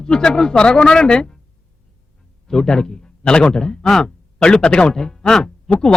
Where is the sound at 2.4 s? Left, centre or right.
Centre.